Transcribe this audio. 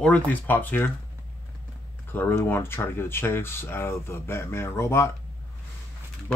Ordered these pops here because I really wanted to try to get a chase out of the Batman robot.